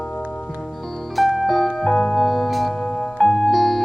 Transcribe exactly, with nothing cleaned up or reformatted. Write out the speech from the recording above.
(no speech)